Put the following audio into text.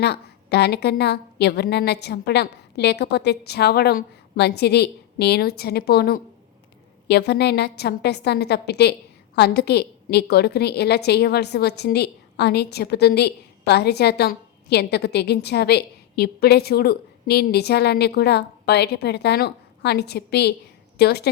దానికన్నా ఎవరినన్నా చంపడం లేకపోతే చావడం మంచిది. నేను చనిపోను, ఎవరినైనా చంపేస్తాను తప్పితే. అందుకే నీ కొడుకుని ఎలా చేయవలసి వచ్చింది అని చెబుతుంది పారిజాతం. ఎంతకు తెగించావే, ఇప్పుడే చూడు నీ నిజాలన్నీ కూడా బయట పెడతాను అని చెప్పి జ్యోత్స్న.